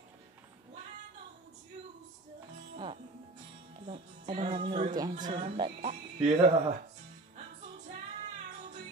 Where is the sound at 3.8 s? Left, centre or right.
Right.